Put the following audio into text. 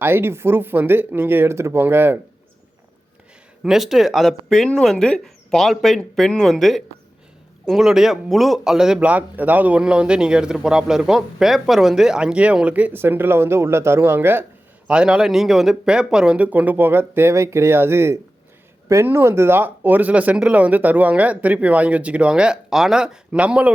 ID proof வந்து நீங்கள் எடுத்துகிட்டு போங்க. நெக்ஸ்ட்டு அதை பென் வந்து ball point pen வந்து உங்களுடைய ப்ளூ அல்லது பிளாக் ஏதாவது ஒன்றில் வந்து நீங்கள் எடுத்துகிட்டு போகிறாப்புல இருக்கும். பேப்பர் வந்து அங்கேயே உங்களுக்கு சென்டரில் வந்து உள்ளே தருவாங்க. அதனால் நீங்கள் வந்து பேப்பர் வந்து கொண்டு போக தேவை கிடையாது. பென்னு வந்து தான் ஒரு சில சென்டரில் வந்து தருவாங்க, திருப்பி வாங்கி வச்சுக்கிடுவாங்க. ஆனால் நம்மளோட.